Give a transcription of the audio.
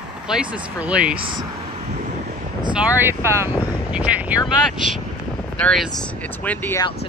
The place is for lease. Sorry if you can't hear much. It's windy out today.